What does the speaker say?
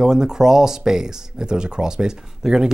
Go in the crawl space, if there's a crawl space. They're going to